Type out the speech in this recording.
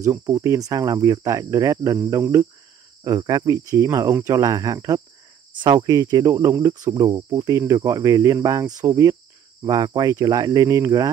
Dụng Putin sang làm việc tại Dresden, Đông Đức, ở các vị trí mà ông cho là hạng thấp. Sau khi chế độ Đông Đức sụp đổ, Putin được gọi về Liên bang Xô Viết và quay trở lại Leningrad.